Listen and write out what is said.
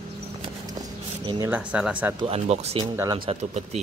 Inilah salah satu unboxing dalam satu peti.